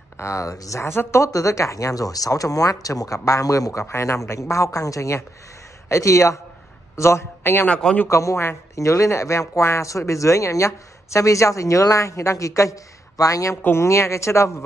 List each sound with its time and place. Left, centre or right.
0.2 s speech: left
0.8 s a man's voice: left
1.2 s a man's voice: left
7.6 s a man's voice: centre
8.1 s speech: left